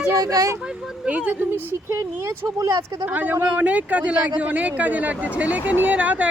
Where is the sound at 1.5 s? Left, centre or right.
Right.